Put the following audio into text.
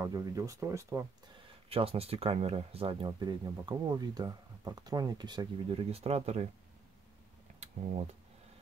Аудио-видеоустройства, в частности камеры заднего, переднего, бокового вида, парктроники, всякие видеорегистраторы. Вот.